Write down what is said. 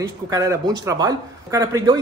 porque o cara era bom de trabalho. O cara aprendeu.